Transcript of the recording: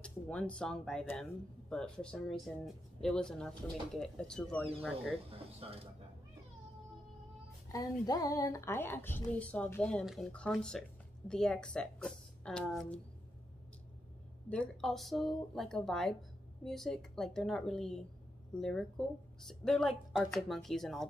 One song by them, but for some reason it was enough for me to get a 2-volume record. Oh, sorry about that. And then I actually saw them in concert, the XX. They're also like a vibe music, like they're not really lyrical. They're like Arctic Monkeys and all.